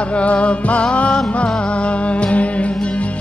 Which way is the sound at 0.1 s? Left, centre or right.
Left.